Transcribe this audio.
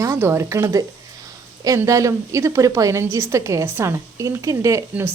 ഞാൻ ദ്വാരക്കണത്. എന്തായാലും ഇതിപ്പോൾ ഒരു 15 ദിവസത്തെ കേസാണ്. എനിക്കെന്റെ.